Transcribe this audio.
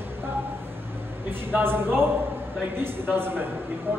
If she doesn't go like this, it doesn't matter. Important.